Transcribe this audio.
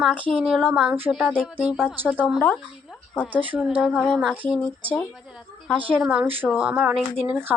মাখিয়ে নিল মাংসটা, দেখতেই পাচ্ছ তোমরা কত সুন্দরভাবে মাখিয়ে নিচ্ছে। হাঁসের মাংস আমার অনেক দিনের।